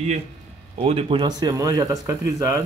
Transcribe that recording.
Ou depois de uma semana já está cicatrizado.